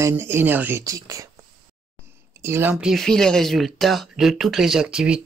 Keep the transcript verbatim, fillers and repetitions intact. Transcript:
Énergétique. Il amplifie les résultats de toutes les activités.